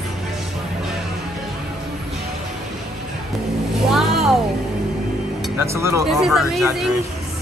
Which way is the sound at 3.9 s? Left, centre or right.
Centre.